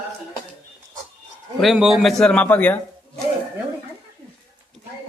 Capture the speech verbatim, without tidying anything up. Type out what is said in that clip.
प्रेम भाऊ, मिरच्या जरा मापात घ्या.